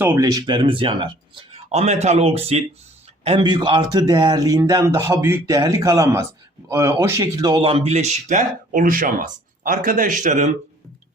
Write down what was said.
O bileşiklerimiz yanar. Ametal oksit en büyük artı değerliğinden daha büyük değerlik alamaz. O şekilde olan bileşikler oluşamaz. Arkadaşlarım.